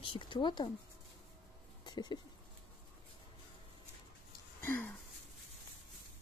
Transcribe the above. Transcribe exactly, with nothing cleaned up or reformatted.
Кто там?